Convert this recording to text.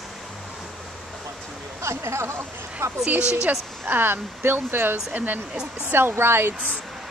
Up on two wheels. I know. So you should just build those and then sell rides.